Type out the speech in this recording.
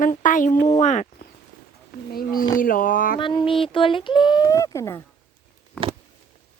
มันไต่หมวก ไม่มีหรอก มันมีตัวเล็กๆอะนะ